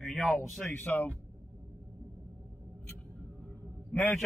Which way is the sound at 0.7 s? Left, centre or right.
Left.